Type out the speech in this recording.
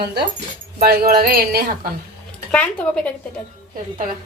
ಒಂದು ಬಾಳಿಗೆ ಒಳಗೆ ಎಣ್ಣೆ ಹಾಕೋಣ. ಪ್ಯಾನ್ ತಗೋಬೇಕಾಗುತ್ತೆ ಅದು. ಇರ್ಲಿ ತಗ.